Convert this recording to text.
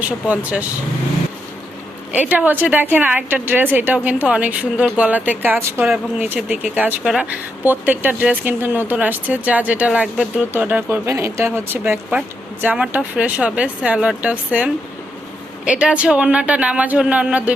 50। এটা হচ্ছে দেখেন আরেকটা ড্রেস, এটাও কিন্তু অনেক সুন্দর, গলাতে কাজ করা এবং নিচের দিকে কাজ করা। প্রত্যেকটা ড্রেস কিন্তু নতুন আসছে, যা যেটা লাগবে দ্রুত অর্ডার করবেন। এটা হচ্ছে ব্যাক পার্ট, জামাটা ফ্রেশ হবে, স্যালোয়ারটাও সেম। এটা আছে ওড়নাটা, নামাজ ওড়না, ওড়না দুই।